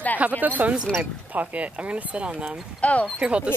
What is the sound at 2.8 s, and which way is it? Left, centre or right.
Speech, left.